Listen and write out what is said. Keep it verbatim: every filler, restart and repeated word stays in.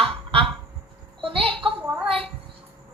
อ่ะ คนนี้ก็หัวอะไร